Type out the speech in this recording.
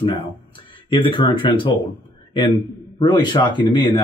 from now, if the current trends hold. And really shocking to me, and